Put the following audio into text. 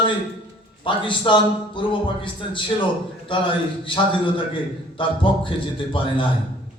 পাকিস্তান, পূর্ব পাকিস্তান ছিল, তারা এই স্বাধীনতাকে তার পক্ষে যেতে পারে নাই।